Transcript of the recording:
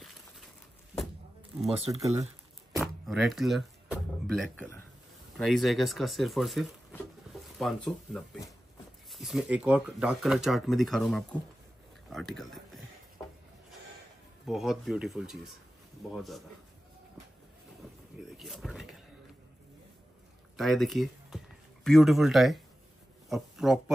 Mustard colour, red colour, black colour. Price आएगा इसका सिर्फ और सिर्फ 590। इसमें एक और dark colour chart में दिखा रहा हूँ मैं आपको। आर्टिकल देखते हैं, बहुत ब्यूटीफुल चीज़, बहुत ज़्यादा। ये देखिए आप आर्टिकल, टाई देखिए, ब्यूटीफुल टाई और प्रॉपर।